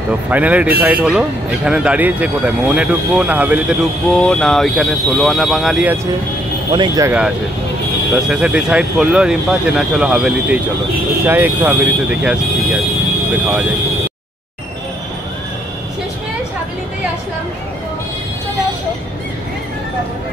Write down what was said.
তো finally decide হলো এখানে দাঁড়িয়ে যে কোথায় মোহনে ঢুকবো না হাভেলিতে ঢুকবো না ওইখানে 16 আনা বাঙালি আছে, অনেক জায়গা আছে। তো শেষে ডিসাইড করলো রিম্পা যে না চলো হাভেলিতেই চলো। তো চাই একটু হাভেলিতে দেখে আসি কী আছে, খাওয়া যায়। শেষমেশ হাভেলিতেই আসলাম, তো চলে আসো।